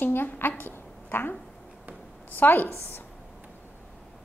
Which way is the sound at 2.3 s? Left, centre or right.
Left.